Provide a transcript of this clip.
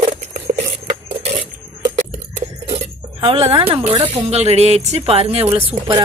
அவ்வளோதான், நம்மளோட பொங்கல் ரெடி ஆயிடுச்சு. பாருங்கள் எவ்வளோ சூப்பராக.